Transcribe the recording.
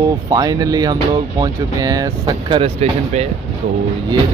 तो फाइनली हम लोग पहुंच चुके हैं सक्खर स्टेशन पे। तो ये।